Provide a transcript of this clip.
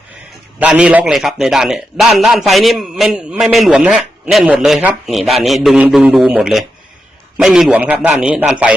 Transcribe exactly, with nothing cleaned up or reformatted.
ด้านนี้ล็อกเลยครับในด้านนี้ด้านด้านไฟนี่ไม่ไม่ไม่หลวมนะฮะแน่นหมดเลยครับ นี่ด้านนี้ดึงดึงดูหมดเลย ไม่มีหลวมครับ ด้านนี้ด้านไฟ